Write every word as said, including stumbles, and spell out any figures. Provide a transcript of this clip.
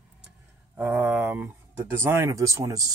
Um, the design of this one is